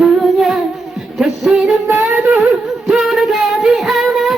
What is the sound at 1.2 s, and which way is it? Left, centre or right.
Music, centre.